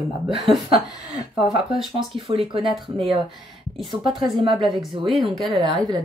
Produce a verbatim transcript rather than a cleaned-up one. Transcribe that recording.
Aimables. Enfin, après, je pense qu'il faut les connaître, mais euh, ils sont pas très aimables avec Zoé. Donc elle, elle arrive, elle a